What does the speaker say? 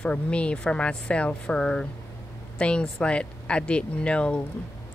For me, for myself, for things that I didn't know.